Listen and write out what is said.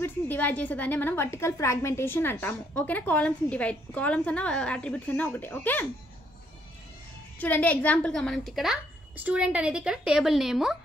Divide చేసేదాన్ని మనం vertical fragmentation అంటాము. ఓకేనా? కాలమ్స్ అన్న అట్రిబ్యూట్స్ అన్న ఒకటే. ఓకే, చూడండి ఎగ్జాంపుల్గా మనకి ఇక్కడ స్టూడెంట్ అనేది ఇక్కడ టేబుల్ నేము.